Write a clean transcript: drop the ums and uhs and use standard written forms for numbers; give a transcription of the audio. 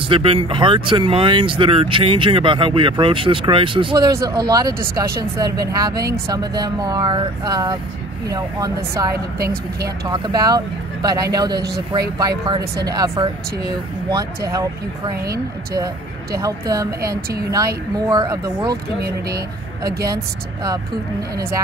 Has there been hearts and minds that are changing about how we approach this crisis? Well, there's a lot of discussions that have been having. Some of them are, on the side of things we can't talk about. But I know there's a great bipartisan effort to want to help Ukraine, to help them and to unite more of the world community against Putin and his actions.